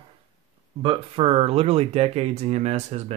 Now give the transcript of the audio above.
But for literally decades, EMS has been